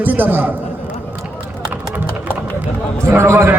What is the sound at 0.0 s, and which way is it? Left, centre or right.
Speech, right.